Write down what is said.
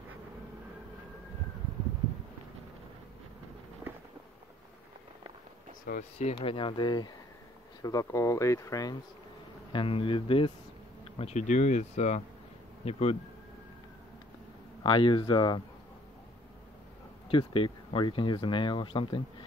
So see, right now they filled up all 8 frames, and with this what you do is you put, I use a toothpick, or you can use a nail or something.